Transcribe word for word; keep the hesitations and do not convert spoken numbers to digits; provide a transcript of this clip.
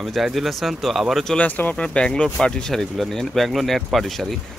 আমি জাহিদুল হাসান। তো আবারও চলে আসলাম আপনার ব্যাঙ্গালোর পার্টি শাড়িগুলো নিয়ে, ব্যাঙ্গালোর নেট পার্টি শাড়ি।